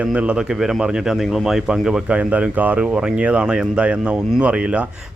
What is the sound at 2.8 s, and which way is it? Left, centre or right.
Speech, centre.